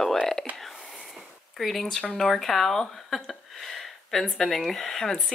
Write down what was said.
Away. Greetings from NorCal. Haven't seen